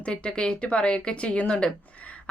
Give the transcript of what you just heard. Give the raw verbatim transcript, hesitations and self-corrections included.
തെറ്റൊക്കെ ഏറ്റു പറയുകയൊക്കെ ചെയ്യുന്നുണ്ട്.